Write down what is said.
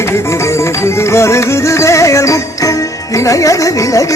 வருகுது வருகுது வேல் முற்றும் வினையது விலகு.